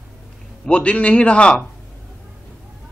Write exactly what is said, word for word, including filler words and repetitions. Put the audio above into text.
वो दिल नहीं रहा।